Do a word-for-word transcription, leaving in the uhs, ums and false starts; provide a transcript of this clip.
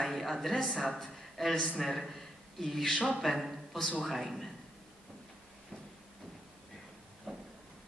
I adresat Elsner i Chopin. Posłuchajmy.